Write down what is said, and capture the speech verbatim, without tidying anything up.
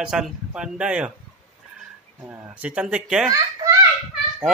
San pandai yo. Nah, si cantik ke?